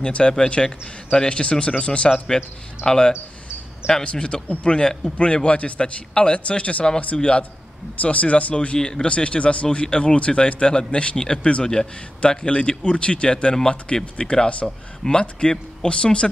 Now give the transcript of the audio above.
CPček, tady ještě 785, ale já myslím, že to úplně, úplně bohatě stačí. Ale co ještě s váma chci udělat, co si zaslouží, kdo si ještě zaslouží evoluci tady v téhle dnešní epizodě, tak je, lidi, určitě ten Mudkip, ty kráso. Mudkip.